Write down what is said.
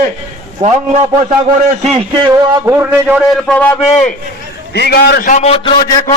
বঙ্গোপসাগরে সৃষ্টি হওয়া ঘূর্ণিঝড়ের প্রভাবে দীঘার সমুদ্র যে।